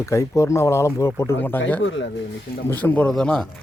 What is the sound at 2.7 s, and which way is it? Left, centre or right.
Speech, centre.